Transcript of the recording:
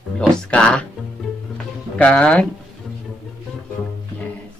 Los ka. Kag. Yes.